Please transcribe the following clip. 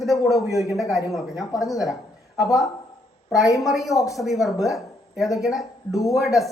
കൂടെ ഉപയോഗിക്കേണ്ട കാര്യങ്ങളൊക്കെ ഞാൻ പറഞ്ഞു തരാം. അപ്പോൾ primary auxiliary verb ഏതൊക്കെയാണ്? Do, does.